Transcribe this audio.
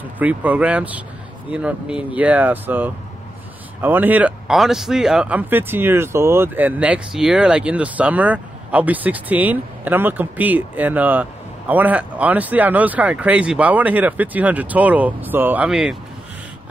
Some free programs, you know what I mean? Yeah, so I want to hit, honestly, I'm 15 years old, and next year, like in the summer, I'll be 16, and I'm gonna compete. And I want to, honestly, I know it's kind of crazy, but I want to hit a 1500 total. So, I mean,